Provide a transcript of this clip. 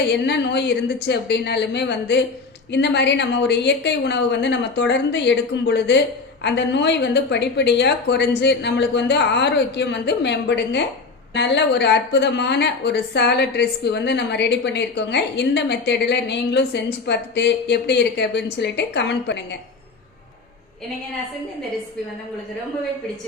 என்ன நோய் இருந்துச்சு அப்படின்னாலுமே வந்து இந்த மாதிரி நம்ம ஒரு இயற்கை உணவு வந்து நம்ம தொடர்ந்து எடுக்கும் பொழுது அந்த நோய் வந்து படிப்படியாக குறைஞ்சு நம்மளுக்கு வந்து ஆரோக்கியம் வந்து மேம்படுங்க. நல்ல ஒரு அற்புதமான ஒரு சாலட் ரெசிபி வந்து நம்ம ரெடி பண்ணியிருக்கோங்க. இந்த மெத்தடில் நீங்களும் செஞ்சு பார்த்துட்டு எப்படி இருக்குது அப்படின்னு சொல்லிட்டு கமெண்ட் பண்ணுங்கள். என்னங்க, நான் செஞ்ச இந்த ரெசிபி வந்து உங்களுக்கு ரொம்பவே பிடிச்சி.